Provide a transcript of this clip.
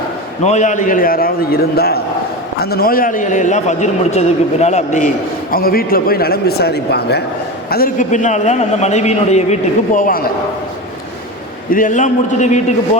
நோயாளிகள் யாராவது இருந்தால் அந்த நோயாளிகளை எல்லாம் ஃபஜ்ர் முடித்ததுக்கு பின்னால் அப்படி அவங்க வீட்டில் போய் நலம் விசாரிப்பாங்க. அதற்கு பின்னால் தான் அந்த மனைவியினுடைய வீட்டுக்கு போவாங்க. இது எல்லாம் முடிச்சுட்டு வீட்டுக்கு.